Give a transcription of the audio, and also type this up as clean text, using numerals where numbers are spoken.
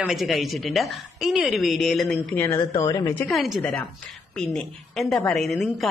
വെച്ച് കഴിച്ചിട്ടുണ്ട്. ഇനി ഒരു വീഡിയോയിൽ നിങ്ങൾക്ക് ഞാനത് തോരൻ വെച്ച് കാണിച്ചു തരാം. പിന്നെ എന്താ പറയുന്നത്, നിങ്ങൾക്ക്.